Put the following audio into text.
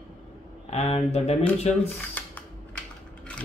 And the dimensions.